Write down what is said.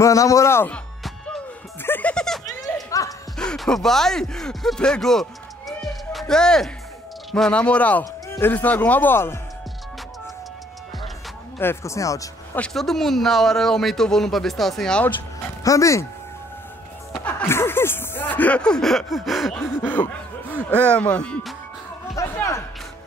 Mano, na moral. Vai! Pegou. Ei! Mano, na moral, ele estragou uma bola. É, ficou sem áudio. Acho que todo mundo na hora aumentou o volume pra ver se tava sem áudio. Rambim! É, mano.